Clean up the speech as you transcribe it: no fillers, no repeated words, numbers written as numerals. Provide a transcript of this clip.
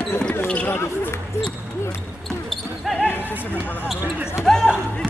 Το βράδυ.